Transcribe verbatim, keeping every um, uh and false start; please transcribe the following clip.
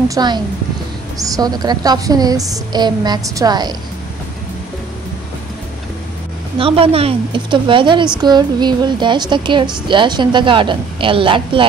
Trying. So the correct option is A, Max try. Number nine. If the weather is good, we will dash the kids dash in the garden. A, let play.